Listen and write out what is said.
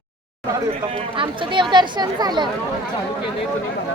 आमचं देवदर्शन झालं.